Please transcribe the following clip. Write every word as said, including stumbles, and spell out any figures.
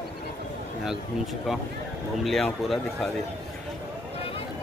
यहाँ घूम चुका हूँ, घूम लिया हूँ पूरा, दिखा दिया।